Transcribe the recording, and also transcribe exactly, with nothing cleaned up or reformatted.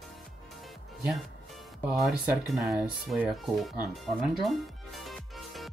Jā. Pāri sarkanai es lieku um, oranžo.